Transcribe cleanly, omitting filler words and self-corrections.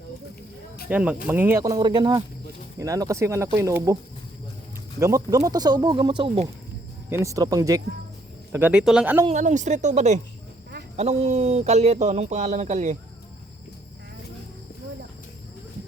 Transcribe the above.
Yan, mangingi ako ng oregano ha. Inaano kasi yung anak ko, inuubo. Gamot, gamot to sa ubo, gamot sa ubo. Yan is Tropang Jack. Taga dito lang. Anong street to ba de? Anong kalye to? Anong pangalan ng kalye? Mulo.